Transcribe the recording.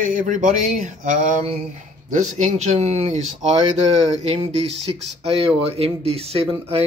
Hey everybody, this engine is either MD6A or MD7A.